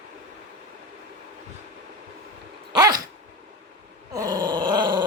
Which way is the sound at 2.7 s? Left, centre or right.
Centre.